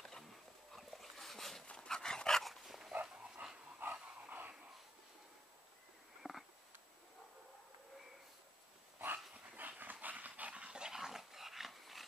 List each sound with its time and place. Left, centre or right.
0.7 s dog: centre
1.9 s dog: centre
2.4 s dog: centre
2.9 s dog: right
3.8 s dog: right
4.3 s a sound: right
6.2 s a sound: centre
9.0 s dog: right
10.5 s dog: right; by 12.1 s centre